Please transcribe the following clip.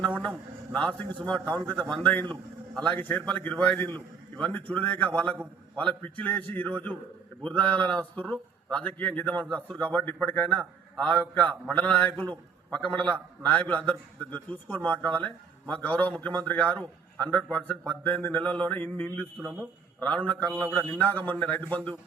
ఉన్నాం. నార్సింగ్ సుమారు టౌన్ క్రితం 100 ఇండ్లు, అలాగే షేర్పల్లికి 25 ఇండ్లు, ఇవన్నీ చూడలేక వాళ్ళ పిచ్చిలేసి ఈరోజు బురదాయాలను వస్తుర్రు, రాజకీయం చేద్దామని వస్తున్నారు. కాబట్టి ఇప్పటికైనా ఆ యొక్క మండల నాయకులు, పక్క మండల నాయకులు అందరు చూసుకొని మాట్లాడాలి. మా గౌరవ ముఖ్యమంత్రి గారు 100% 18 నెలల్లోనే ఇన్ని ఇండ్లు ఇస్తున్నాము. రానున్న కాలంలో కూడా నిన్నాక మొన్న రైతు బంధు.